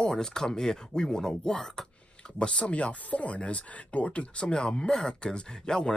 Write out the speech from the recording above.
Foreigners come here, we want to work. But some of y'all foreigners, glory to some of y'all Americans, y'all want